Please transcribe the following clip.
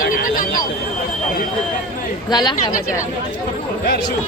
झाला का मजा आली?